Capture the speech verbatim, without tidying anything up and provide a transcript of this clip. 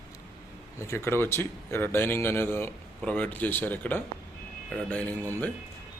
మీకు ఇక్కడ వచ్చి ఇక్కడ డైనింగ్ అనేది ప్రొవైడ్ చేశారు. ఇక్కడ ఇక్కడ డైనింగ్ ఉంది.